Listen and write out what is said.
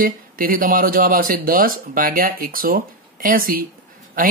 તેથી તમારો જવાબ આવશે 10 ભાગ્યા 180. અહીં.